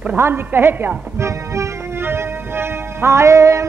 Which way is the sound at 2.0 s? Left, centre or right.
Right.